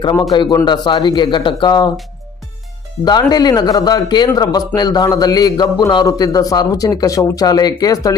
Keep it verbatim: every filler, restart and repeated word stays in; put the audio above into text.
ಕ್ರಮ ಕೈಗೊಂಡ ಸಾರಿಗೆ ಘಟಕ. ದಾಂಡೇಲಿ ನಗರದ ಕೇಂದ್ರ ಬಸ್ ನಿಲ್ದಾಣದಲ್ಲಿ ಗಬ್ಬು ನಾರುತ್ತಿದ್ದ ಸಾರ್ವಜನಿಕ ಶೌಚಾಲಯಕ್ಕೆ ಸ್ಥಳೀಯ.